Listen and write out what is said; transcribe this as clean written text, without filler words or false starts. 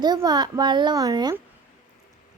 ഇത് വള്ളമാണ്.